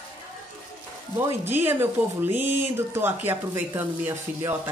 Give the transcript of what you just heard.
Bom dia, meu povo lindo. Tô aqui aproveitando minha filhota.